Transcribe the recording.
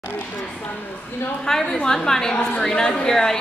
Hi everyone, my name is Marina. Here I